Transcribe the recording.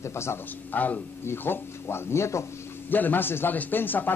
Antepasados al hijo o al nieto, y además es la despensa para